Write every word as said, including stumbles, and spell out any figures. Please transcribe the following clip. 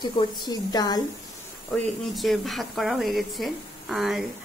করছি ডাল, ওই নিচে ভাত করা হয়ে গেছে। আর।